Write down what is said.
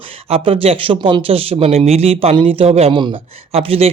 আপনার যে 150 মানে মিলি পানি নিতে হবে এমন না। আপনি যদি